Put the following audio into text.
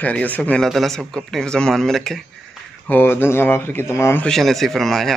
खैरियत से। अल्लाह ताला सबको अपने ज़मान में रखे और दुनिया आखिर की तमाम खुशियाँ नसीब फरमाए।